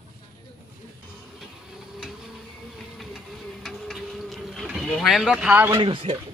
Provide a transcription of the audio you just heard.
মহেন্দ্ৰ থাৰ বনি গৈছে।